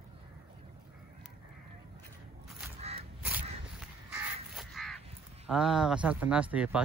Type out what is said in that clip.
هغه سر ته ناسته یې.